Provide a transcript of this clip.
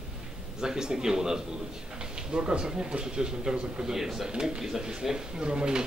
Захисники у нас будуть. Адвокат Сахнюк, ваша честь, в інтересах Є Сахнюк і захисник. Романюк.